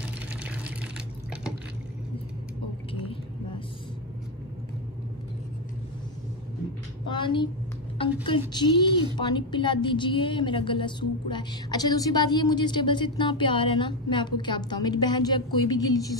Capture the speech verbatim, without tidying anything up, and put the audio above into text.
Okay बस पानी, uncle जी पानी पिला दीजिए, मेरा गला सूख रहा है। अच्छा दूसरी बात ये, मुझे इस टेबल से इतना प्यार है ना, मैं आपको क्या बताऊँ। मेरी बहन जो है कोई भी गीली चीज़।